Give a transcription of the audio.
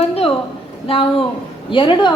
ಒಂದು ನಾವು ಎರಡು.